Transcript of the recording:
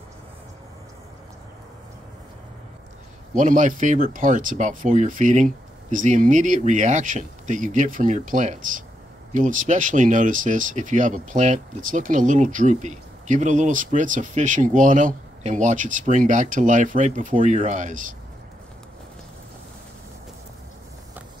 One of my favorite parts about foliar feeding is the immediate reaction that you get from your plants. You'll especially notice this if you have a plant that's looking a little droopy. Give it a little spritz of fish and guano and watch it spring back to life right before your eyes.